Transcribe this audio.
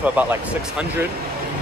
About like 600.